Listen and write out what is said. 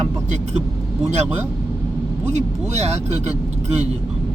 그 뭐냐고요? 뭐이 뭐야?